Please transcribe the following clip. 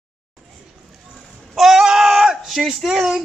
Oh! She's stealing!